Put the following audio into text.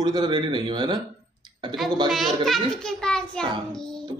पूरी तरह रेडी नहीं हुआ है ना, अभी तुमको बाकी तैयार करेंगे। के पास जाऊंगी।